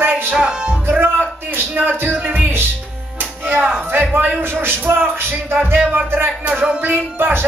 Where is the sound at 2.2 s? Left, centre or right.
Right.